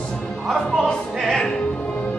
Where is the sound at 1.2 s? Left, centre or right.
Centre.